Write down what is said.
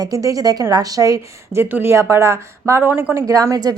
কিন্তু এই যে দেখেন রাজশাহীর যে তুলিয়াপাড়া বা আরও অনেক অনেক গ্রামের যে